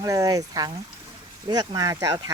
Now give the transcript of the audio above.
เลยถัง เลือกมาจะเอาถัง